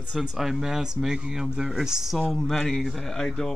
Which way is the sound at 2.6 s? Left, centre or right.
Centre.